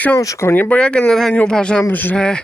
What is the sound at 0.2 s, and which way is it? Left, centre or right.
Speech, left.